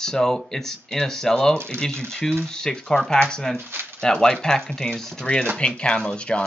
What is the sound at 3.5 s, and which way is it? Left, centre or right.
Speech, right.